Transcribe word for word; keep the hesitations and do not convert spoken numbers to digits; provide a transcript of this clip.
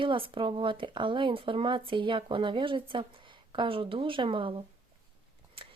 Спробувати, але інформації, як вона в'яжеться, кажу, дуже мало.